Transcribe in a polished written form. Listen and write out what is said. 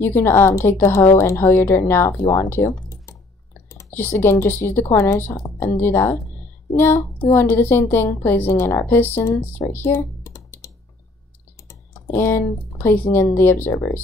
You can take the hoe and hoe your dirt now if you want to. Just again, just use the corners and do that. Now we want to do the same thing, placing in our pistons right here and placing in the observers.